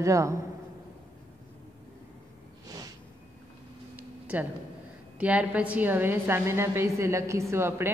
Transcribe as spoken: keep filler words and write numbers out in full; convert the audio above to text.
ચાલો, ત્યાર પછી હવે સામેના પેજે લખીશું આપણે.